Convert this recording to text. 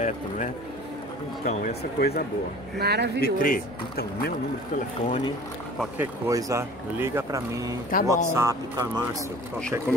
Não é? Então, essa coisa boa. Maravilhoso. E Cri, então, meu número de telefone, qualquer coisa, liga pra mim, Tá bom. WhatsApp, tá, Márcio? Qualquer